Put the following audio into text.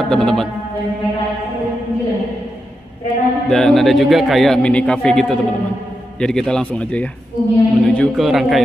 Teman-teman. Dan ada juga kayak mini cafe gitu teman-teman. Jadi kita langsung aja ya menuju ke rangkaian.